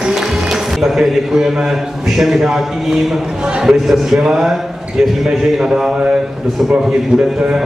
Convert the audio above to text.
Také děkujeme všem žákyním, byli jste skvělé, věříme, že i nadále do Sokola chodit budete.